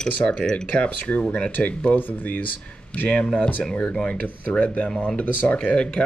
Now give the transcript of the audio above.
The socket head cap screw, we're going to take both of these jam nuts and we're going to thread them onto the socket head cap.